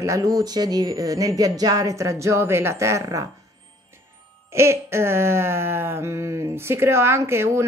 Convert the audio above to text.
La luce nel viaggiare tra Giove e la Terra. E si creò anche